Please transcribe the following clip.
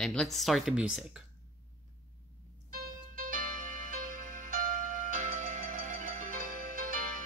And let's start the music.